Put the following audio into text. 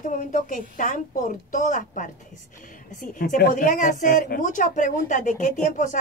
Momento que están por todas partes. Así, se podrían hacer muchas preguntas de qué tiempos.